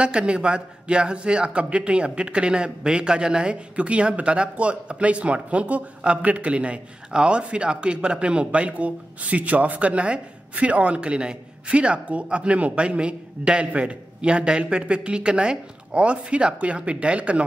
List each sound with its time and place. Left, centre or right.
0.0 s a man's voice: right